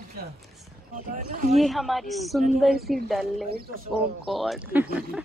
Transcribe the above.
ये हमारी सुंदर सी डल लेक, ओ गॉड।